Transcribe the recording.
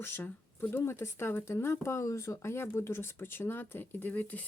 Подумати, ставити на паузу, а я буду розпочинати і дивитися.